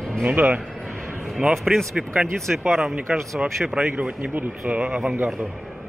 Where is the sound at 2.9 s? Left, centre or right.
Centre.